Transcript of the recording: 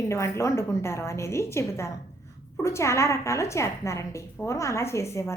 పిండి వంటలు వండుకుంటారు అనేది చెబుతాను. ఇప్పుడు చాలా రకాలు చేస్తున్నారండి. పూర్వం అలా చేసేవారు.